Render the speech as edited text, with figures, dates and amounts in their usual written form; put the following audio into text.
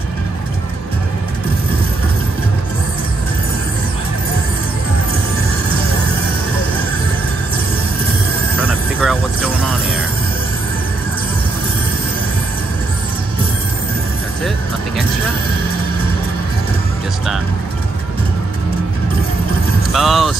Trying to figure out what's going on here. That's it? Nothing extra? Just that. Oh,